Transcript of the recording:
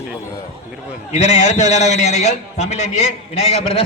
இதனை அடுத்து விளையாட வேண்டிய அணிகள் தமிழன் ஏ, விநாயகா பிரதர்ஸ்.